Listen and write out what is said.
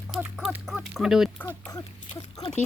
ขุดขุดขุด มาดู ขุดขุดขุดขุด ที่